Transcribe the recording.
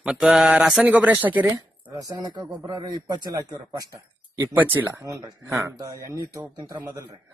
ಮತ್ತ ರಾಸಾಯನಿಕ ಗೊಬ್ಬರ ಎಷ್ಟ್ ಹಾಕಿರಿ? ರಾಸಾಯನಿಕ ಗೊಬ್ಬರ ರೀ 20 ಚೀಲ ಹಾಕಿವ್ರಿ ಫಸ್ಟ್. 20 ಚೀಲ. ಹ್ಞೂ ರೀ, ಎಣ್ಣೆ ತಗೋಕ್ಕಿಂತ ಮೊದಲ್ರಿ.